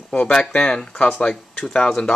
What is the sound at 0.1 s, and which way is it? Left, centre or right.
Speech, left.